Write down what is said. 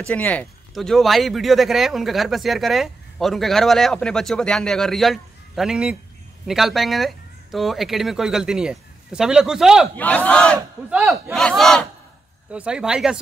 बच्चे नहीं आए। तो जो भाई वीडियो देख रहे हैं उनके घर पर शेयर करें और उनके घर वाले अपने बच्चों पर ध्यान दें। अगर रिजल्ट रनिंग नहीं निकाल पाएंगे तो एकेडमी कोई गलती नहीं है। तो सभी लोग खुश हो? खुश हो? तो सही भाई का।